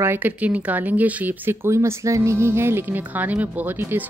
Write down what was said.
Fry करके निकालेंगे, shape से कोई मसला नहीं है, लेकिन ये खाने में बहुत ही टेस्टी।